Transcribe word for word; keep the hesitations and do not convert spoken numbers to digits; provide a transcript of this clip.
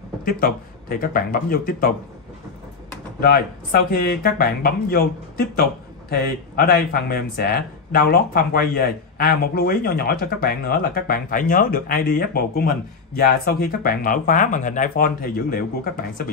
Tiếp tục thì các bạn bấm vô tiếp tục. Rồi sau khi các bạn bấm vô tiếp tục thì ở đây phần mềm sẽ download firmware về. À, một lưu ý nho nhỏ cho các bạn nữa là các bạn phải nhớ được i đê Apple của mình, và sau khi các bạn mở khóa màn hình iPhone thì dữ liệu của các bạn sẽ bị.